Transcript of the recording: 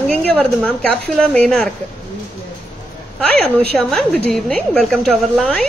அங்கங்க வருது மேம், கேப்சூலா மெயினா இருக்கு. Hi Anusha ma'am, good evening, welcome to our live.